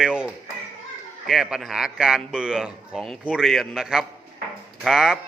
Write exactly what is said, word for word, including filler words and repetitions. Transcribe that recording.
ร็ว แก้ปัญหาการเบื่อของผู้เรียนนะครับ ครับ